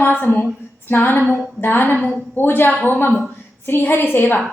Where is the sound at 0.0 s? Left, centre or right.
Left.